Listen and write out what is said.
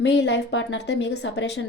మీ life పార్ట్నర్తో మీకు separation.